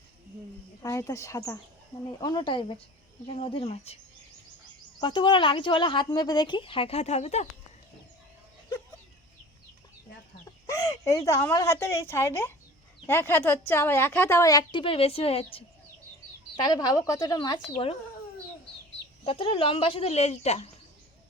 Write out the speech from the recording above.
আর এটা সাদা, মানে অন্য টাইপের। এটা নদীর মাছ। কত বড় লাগছে বলো, হাত মেপে দেখি, এক হাত হবে তো? এই তো আমার হাতের এই সাইডে এক হাত হচ্ছে, আবার এক হাত আবার এক টিপের বেশি হয়ে যাচ্ছে। তাহলে ভাবো কতটা মাছ বড়, কতটা লম্বা শুধু লেজটা।